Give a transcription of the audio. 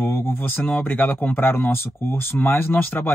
Você não é obrigado a comprar o nosso curso, mas nós trabalhamos.